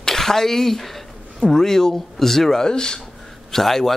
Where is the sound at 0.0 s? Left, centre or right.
Centre.